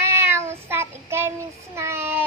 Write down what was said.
វសត្វអីគេមានស្នេ